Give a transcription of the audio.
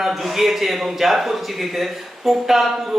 জুগিয়েছে এবং যার পরিচিতিতে টোটাল পুরো।